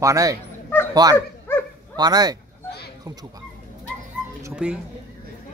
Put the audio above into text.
Hoàn ơi, Hoàn, Hoàn ơi, không chụp à? Chụp đi.